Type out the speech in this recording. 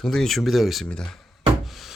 등등이 준비되어 있습니다.